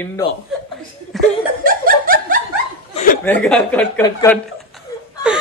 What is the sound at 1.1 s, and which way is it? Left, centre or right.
Laughter, centre.